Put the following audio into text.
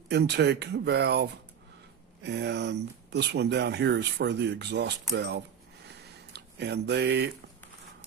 intake valve, and this one down here is for the exhaust valve. And they